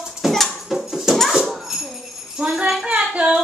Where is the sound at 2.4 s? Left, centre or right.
Centre.